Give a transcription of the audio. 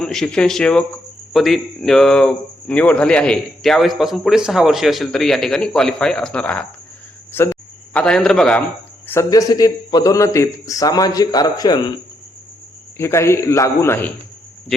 शिक्षण सेवक पदी निवड झाली आहे, त्यावेळेसपासून पुढे 6 वर्षे असेल तरी या ठिकाणी क्वालिफाय असणार आहात. आता यानंतर बघा, सद्यस्थितीत पदोन्नतीत सामाजिक आरक्षण हे काही लागू नाही. जे.